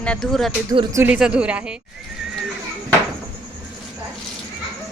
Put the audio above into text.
ना धूर, ते धूर चुलीचा धूर आहे.